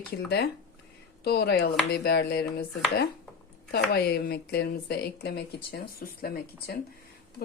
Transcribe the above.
Şekilde doğrayalım biberlerimizi de. Tava yemeklerimize eklemek için, süslemek için.